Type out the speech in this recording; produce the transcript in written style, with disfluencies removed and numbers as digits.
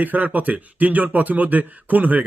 ফেরার পথে তিনজন পথিমধ্যে খুন হয়ে।